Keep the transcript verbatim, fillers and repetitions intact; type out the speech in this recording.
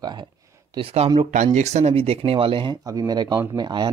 है। तो इसका हम लोग ट्रांजेक्शन अभी देखने वाले हैं। अभी मेरे अकाउंट में आया।